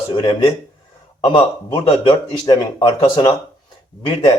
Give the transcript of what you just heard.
Önemli. Ama burada 4 işlemin arkasına bir de